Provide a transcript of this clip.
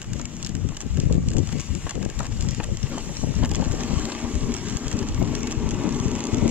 (no speech)